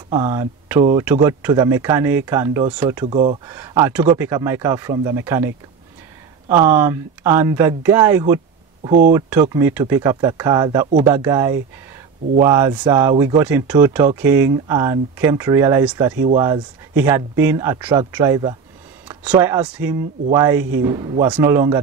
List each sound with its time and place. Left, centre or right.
0.1 s speech: centre
6.5 s speech: centre
13.4 s speech: centre